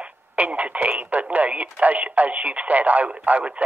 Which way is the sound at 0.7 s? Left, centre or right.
Right.